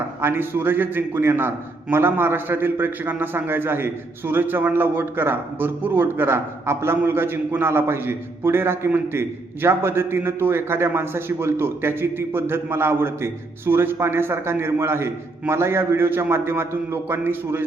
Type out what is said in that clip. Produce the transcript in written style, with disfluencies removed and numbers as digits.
आणि सूरजच जिंकून येणार. मला महाराष्ट्रातील प्रेक्षकांना सांगायचं आहे, सूरज चव्हाणला वोट करा, भरपूर वोट करा. आपला मुलगा जिंकून आला पाहिजे. पुढे राखी म्हणते, ज्या पद्धतीनं तो एखाद्या माणसाशी बोलतो त्याची ती पद्धत मला आवडते. सूरज पाण्यासारखा निर्मळ आहे. मला या व्हिडिओच्या माध्यमातून लोकांनी सूरज.